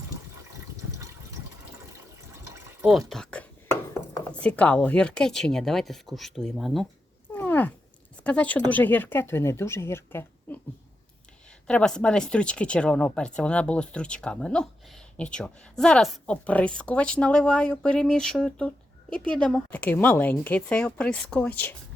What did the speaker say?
Отак. Цікаво, гірке чи ні? Давайте скуштуємо. Ну. Сказати, що дуже гірке, то й не дуже гірке. Треба з мене стручки червоного перця, вона була стручками. Ну, нічого. Зараз оприскувач наливаю, перемішую тут і підемо. Такий маленький цей оприскувач.